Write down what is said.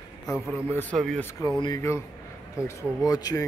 I'm from SRVS Crown Eagle. Thanks for watching.